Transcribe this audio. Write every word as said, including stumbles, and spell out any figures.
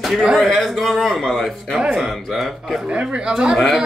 Keeping it real has gone wrong in my life. Ample Hey. times. I've kept it real. Every a lot of